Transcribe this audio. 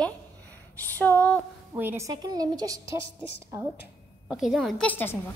Okay, so wait a second, let me just test this out. Okay, no, this doesn't work.